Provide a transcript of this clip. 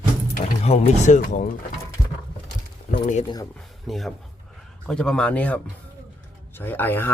อันนี้ห้องมิกเซอร์ของ น้องเนทนะครับ นี่ครับ ก็จะประมาณนี้ครับ ใช้ i5